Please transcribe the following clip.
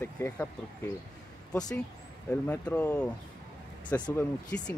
Se queja porque, pues sí, el metro se sube muchísimo.